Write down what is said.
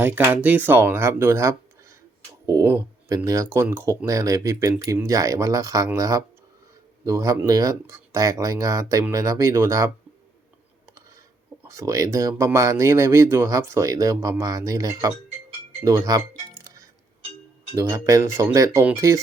รายการที่2นะครับดูครับ โอ้เป็นเนื้อก้นคกแน่เลยพี่เป็นพิมพ์ใหญ่วัดระฆังนะครับ ดูครับเนื้อแตกลายงาเต็มเลยนะพี่ดูนะครับ สวยเดิมประมาณนี้เลยพี่ดูครับ สวยเดิมประมาณนี้เลยครับ ดูครับ ดูครับเป็นสมเด็จองค์ที่